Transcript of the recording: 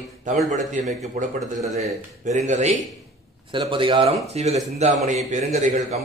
Tamil படுத்தியமைக்கு புலப்படுத்துகிறது. Perungathai, Silappatikaram, Seevaka Chintamani, பெருங்கதைகள்.